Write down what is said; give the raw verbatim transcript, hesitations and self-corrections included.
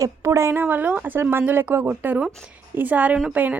ఎప్పుడైనా వాళ్ళు అసలు మందులు ఎక్కువ కొట్టరు. ఈసారి పోయిన.